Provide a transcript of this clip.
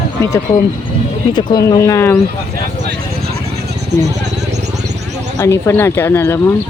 มีแต่โคม มีแต่โคมงามๆ นี่ อันนี้เพิ่นน่าจะอันนั้นแล้วมั้ง